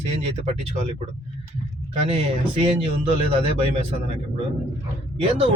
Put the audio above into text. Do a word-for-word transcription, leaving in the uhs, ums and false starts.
CNG అయితే పట్టించుకోవాలి ఇప్పుడు. కానీ సిఎన్జి ఉందో లేదో అదే భయం వేస్తుంది నాకు ఇప్పుడు. ఏందో.